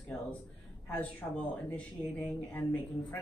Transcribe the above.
Skills, has trouble initiating and making friendships.